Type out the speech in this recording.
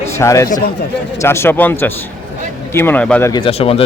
450। কি মনে হয় বাজার কি 450?